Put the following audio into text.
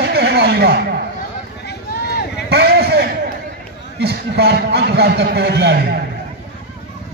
हैं वॉलीबॉल पैरों से इस बार अंक प्राप्त करते हुए खिलाड़ी।